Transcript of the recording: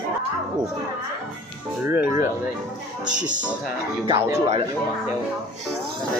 哦，热热，cheese 搞出来的。